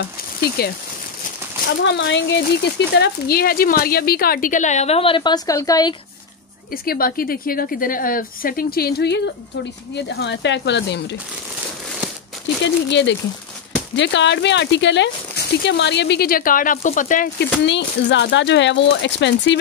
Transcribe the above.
ठीक है, अब हम आएंगे जी किसकी तरफ। ये है जी मारिया बी का आर्टिकल आया हुआ है हमारे पास कल का एक। इसके बाकी देखिएगा किधर है, सेटिंग चेंज हुई है थोड़ी सी, ये हाँ पैक वाला दें मुझे। ठीक है जी, ये देखें जे कार्ड में आर्टिकल है। ठीक है, मारिया बी के जे कार्ड आपको पता है कितनी ज़्यादा जो है वो एक्सपेंसिव।